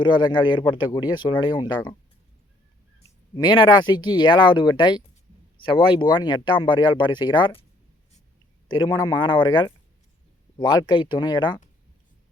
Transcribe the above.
விரோதங்கள் ஏற்படுத்தக்கூடிய சூழ்நிலையும் உண்டாகும். மீனராசிக்கு ஏழாவது வீட்டை செவ்வாய் பகவான் எட்டாம் பார்வையால் பார்வை செய்கிறார். திருமணமானவர்கள் வாழ்க்கை துணையிடம்.